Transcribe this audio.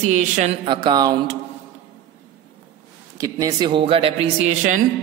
Account कितने से होगा डेप्रिसिएशन?